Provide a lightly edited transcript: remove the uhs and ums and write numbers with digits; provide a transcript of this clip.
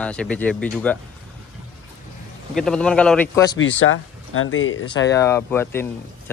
CBJB juga. Mungkin teman-teman kalau request bisa, nanti saya buatin.